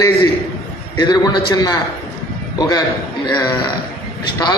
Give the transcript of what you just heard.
College ఎదురుకుండా చిన్న ఒక స్టాల్.